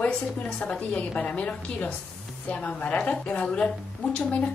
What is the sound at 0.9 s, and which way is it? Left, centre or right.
A woman's voice, left.